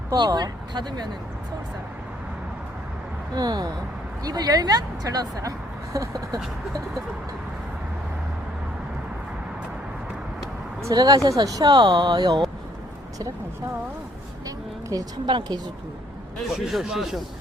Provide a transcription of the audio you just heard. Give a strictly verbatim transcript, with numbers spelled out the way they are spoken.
예뻐. 입을 닫으면은 서울 사람. 응. 입을 열면 전라도 사람. 들어가셔서 쉬어요. 들어가셔. 계주 찬바람 계주도. 쉬셔 쉬셔.